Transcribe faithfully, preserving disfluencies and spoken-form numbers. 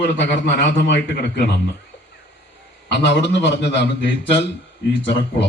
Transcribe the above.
പോലെ തകർന്ന് അനാഥമായിട്ട് കിടക്കുകയാണ് അന്ന്. അന്ന് അവിടുന്ന് പറഞ്ഞതാണ്, ജയിച്ചാൽ ഈ ചിറക്കുളം.